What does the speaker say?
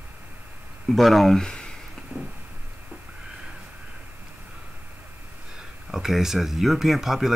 But okay, it says European population.